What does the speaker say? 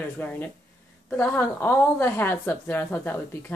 wearing it. But I hung all the hats up there. I thought that would be kind